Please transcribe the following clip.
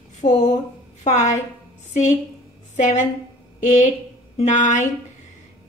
4, 5, 6, 7, 8, 9.